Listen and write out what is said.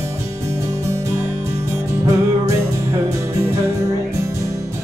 Hurry, hurry, hurry.